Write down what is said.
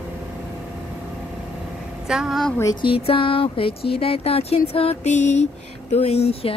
走火机，走火机，来到青草地，蹲下。